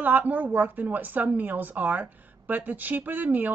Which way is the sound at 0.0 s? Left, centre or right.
Right.